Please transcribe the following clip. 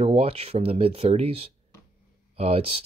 Watch from the mid-30s. It's